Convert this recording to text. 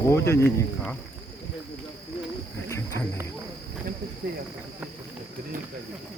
오전이니까 괜찮네요.